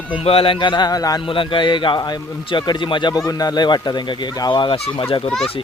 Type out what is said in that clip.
मुंबईवाल्यांका ना लहान मुलांका हे गाव आमच्याकडची मजा बघून ना लय वाटतं त्यांका की गावाक अशी मजा करू तशी.